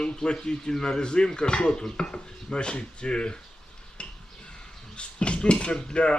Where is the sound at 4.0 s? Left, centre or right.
Left.